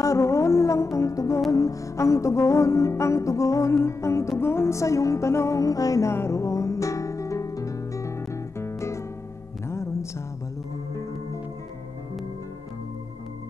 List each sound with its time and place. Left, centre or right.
0.0 s music: left